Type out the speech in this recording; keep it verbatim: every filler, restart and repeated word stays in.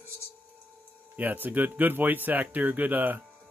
Yeah, it's a good good voice actor, good uh.